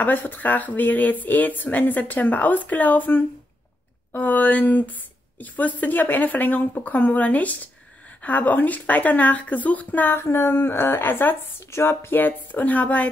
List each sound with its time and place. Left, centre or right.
0.0 s speech: left
10.1 s speech: left